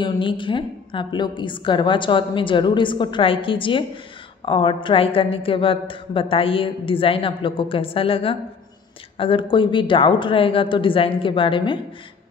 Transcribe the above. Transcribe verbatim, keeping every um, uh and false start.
Unique है। आप लोग इस करवा चौथ में ज़रूर इसको ट्राई कीजिए और ट्राई करने के बाद बताइए डिज़ाइन आप लोग को कैसा लगा। अगर कोई भी डाउट रहेगा तो डिज़ाइन के बारे में।